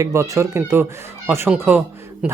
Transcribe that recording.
বছর কিন্তু অসংখ্য।